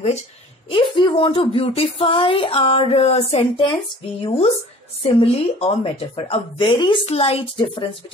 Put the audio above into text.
If we want to beautify our sentence, we use simile or metaphor. A very slight difference.